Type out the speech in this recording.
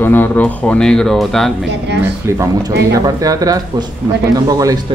Tono rojo, negro, tal, me flipa mucho. Y la parte de atrás, pues nos cuenta un poco la historia.